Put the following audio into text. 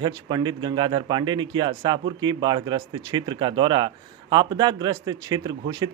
अध्यक्ष पंडित गंगाधर पांडे ने किया शाहपुर के बाढ़ग्रस्त क्षेत्र का दौरा। आपदाग्रस्त क्षेत्र घोषित।